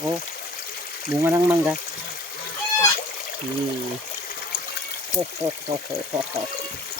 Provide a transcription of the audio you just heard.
Oh, bunga ng mangga. Ho, ho, ho, ho, ho, ho.